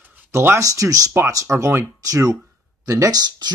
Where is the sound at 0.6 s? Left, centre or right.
Right.